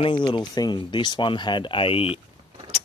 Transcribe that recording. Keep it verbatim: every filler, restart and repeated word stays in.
Funny little thing, this one had a